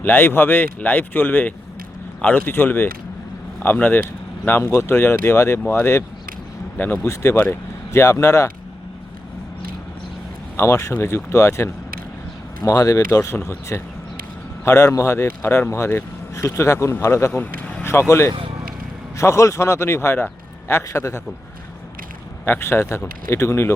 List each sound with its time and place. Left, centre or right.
0.0 s speech: left
4.6 s speech: left
6.7 s speech: left
7.0 s speech: left
10.6 s speech: left
17.4 s a sound: left
19.1 s speech: left
22.4 s speech: left